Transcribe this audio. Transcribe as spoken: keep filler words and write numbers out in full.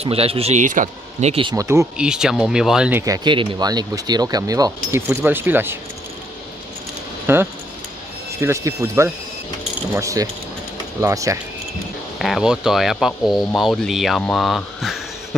Smo zdaj šli že iskat. Neki smo tu, iščemo umivalnike. Kateri umivalnik boš ti roke umival? Ti fuzbal špilaš? Ha? Špilaš ti fuzbal? Imaš si lase. Evo, to je pa oma od Liama.